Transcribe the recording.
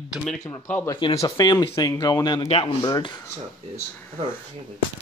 Dominican Republic, and it's a family thing going down to Gatlinburg. So it is. I thought it was family.